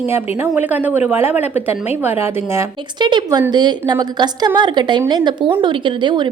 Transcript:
அப்படின்னா உங்களுக்கு அந்த ஒரு வளவளப்பு தன்மை வராதுங்க. நெக்ஸ்ட் டிப் வந்து நமக்கு கஷ்டமாக இருக்க டைமில் இந்த பூண்டு உரிக்கிறதே ஒரு